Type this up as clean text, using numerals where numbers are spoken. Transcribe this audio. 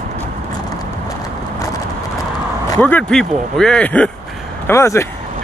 We're good people, okay? I'm not saying.